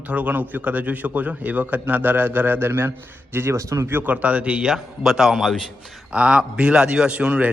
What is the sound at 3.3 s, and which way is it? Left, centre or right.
Speech, right.